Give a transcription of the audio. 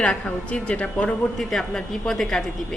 রাখা উচিত, যেটা পরবর্তীতে আপনার বিপদে কাজে দিবে।